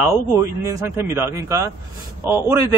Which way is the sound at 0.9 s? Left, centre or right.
Centre.